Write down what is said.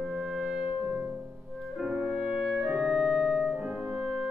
(no speech)